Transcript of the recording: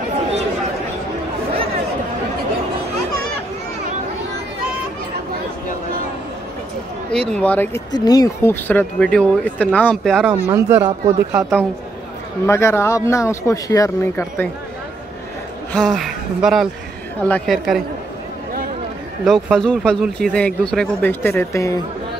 ईद मुबारक। इतनी खूबसूरत वीडियो, इतना प्यारा मंज़र आपको दिखाता हूँ, मगर आप ना उसको शेयर नहीं करते। हाँ बहरहाल अल्लाह खैर करे। लोग फजूल फजूल चीज़ें एक दूसरे को बेचते रहते हैं।